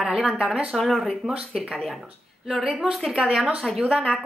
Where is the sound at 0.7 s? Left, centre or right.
Centre.